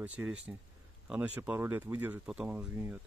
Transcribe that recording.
Черешни. Оно еще пару лет выдержит, потом оно сгниет.